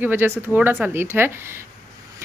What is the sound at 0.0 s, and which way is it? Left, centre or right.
Speech, right.